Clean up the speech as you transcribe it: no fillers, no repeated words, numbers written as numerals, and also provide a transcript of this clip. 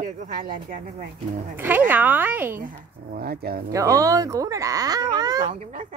Đưa cô hai lên cho nó quen. Thấy rồi. Quá trời. Trời ơi, củ nó đã quá. Còn trong đất.